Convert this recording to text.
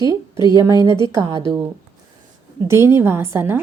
ప్రియమైనది కాదు. దీని వాసన.